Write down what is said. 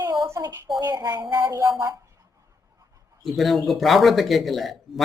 யோசனைக்கு போயிடுறேன் என்ன அறியாம. இப்ப நான் உங்க ப்ராப்ளத்தை கேட்கல.